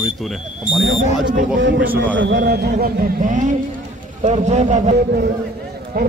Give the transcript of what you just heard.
मित्तू ने हमारी आवाज को बखूबी सुना है। राजीव गांधी और जय बाबा।